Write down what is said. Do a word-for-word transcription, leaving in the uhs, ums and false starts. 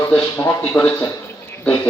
মোহ কি করেছেন?